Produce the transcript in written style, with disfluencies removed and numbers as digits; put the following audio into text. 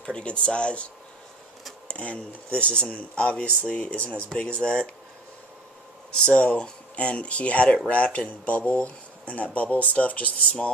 Pretty good size, and this isn't, obviously isn't as big as that. So, and he had it wrapped in bubble, and that bubble stuff, just the small.